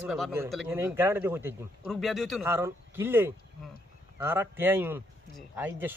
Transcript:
ব্যবহার ন গইত্তে লাগে। এনে গ্যারান্টি দি হইতে দিম। রোগ ব্যাধি অইতো ন। কারণ কিল্লাই? আঁরার টিঁয়া ইউন। জি। আইজ যে।